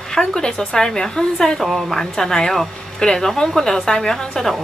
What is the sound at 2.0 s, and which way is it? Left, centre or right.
Speech, centre.